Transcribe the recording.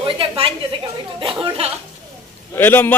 এরম।